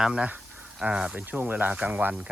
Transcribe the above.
ำนะ เป็นช่วงเวลากลางวัน